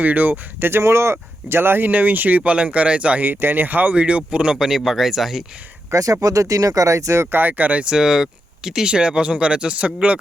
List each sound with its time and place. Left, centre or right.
0.0 s speech: right
0.6 s speech: right
1.9 s speech: right
3.2 s speech: right
3.9 s speech: right
4.5 s speech: centre
5.9 s speech: right
7.3 s speech: right
7.9 s speech: centre; by 10.2 s right